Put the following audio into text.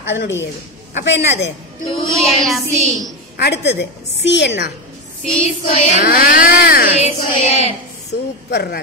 அதனுடைய இது. அப்ப என்னது? 2mc. அடுத்தது சி என்ன? C square minus A square. Super.